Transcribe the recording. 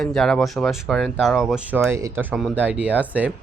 যারা বসবাস করেন তারা অবশ্যই এটা সম্বন্ধে আইডিয়া আছে।